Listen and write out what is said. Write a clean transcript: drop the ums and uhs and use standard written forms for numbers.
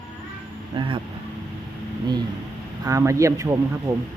นะครับ นี่พามาเยี่ยมชมครับผม